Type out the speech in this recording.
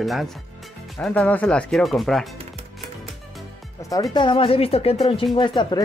Lanza. La neta no se las quiero comprar. Hasta ahorita nada más he visto que entra un chingo esta, pero